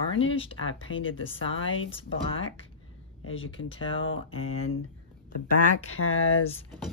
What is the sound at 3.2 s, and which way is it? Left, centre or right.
Speech, left.